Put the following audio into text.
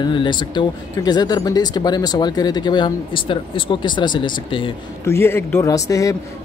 ले सकते हो, क्योंकि ज़्यादातर बंदे इसके बारे में सवाल कर रहे थे कि भाई हम इस तरह इसको किस तरह से ले सकते हैं। तो ये एक दो रास्ते हैं।